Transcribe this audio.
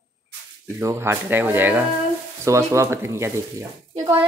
लोग heart attack हो जाएगा सुबह सुबह, पता नहीं क्या देख लिया। ये कौन है?